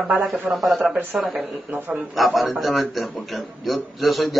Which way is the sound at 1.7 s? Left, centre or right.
Right.